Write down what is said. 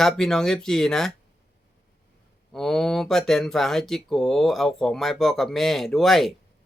ครับพี่น้อง FC นะ โอ้ป้าแตนฝากให้จิโกเอาของมาให้พ่อกับแม่ด้วย